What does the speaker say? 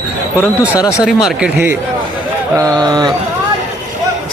परंतु सरासरी मार्केट हे.